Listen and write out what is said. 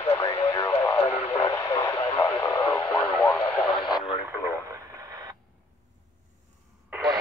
305. Ready for.